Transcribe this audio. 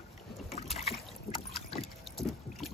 (no speech)